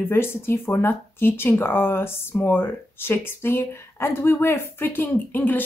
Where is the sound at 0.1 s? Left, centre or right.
Left.